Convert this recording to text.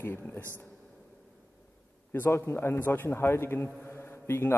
Geben ist. Wir sollten einen solchen Heiligen wie Ignatius.